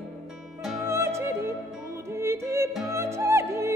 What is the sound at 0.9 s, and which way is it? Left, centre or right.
Music, right.